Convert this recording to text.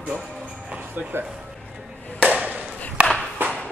Go. Just like that.